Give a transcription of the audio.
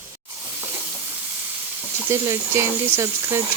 నచ్చితే లైక్ చేయండి, సబ్స్క్రైబ్.